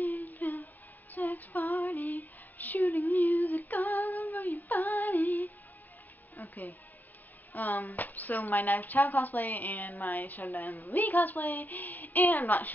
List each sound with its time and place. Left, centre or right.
0.0 s humming: left
1.1 s female singing: left
2.0 s a sound: left
2.9 s female singing: left
3.2 s female singing: left
6.3 s music: left
7.5 s a woman's voice: left